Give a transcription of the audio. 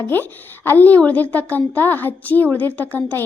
ಹಾಗೆ ಅಲ್ಲಿ ಉಳಿದಿರ್ತಕ್ಕಂಥ ಹಚ್ಚಿ ಉಳಿದಿರ್ತಕ್ಕಂಥ.